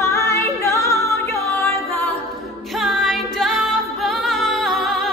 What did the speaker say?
I know you're the kind of boy.